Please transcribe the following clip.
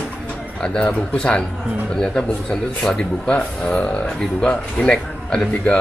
Ada bungkusan, ternyata bungkusan itu setelah dibuka diduga inek. Ada tiga.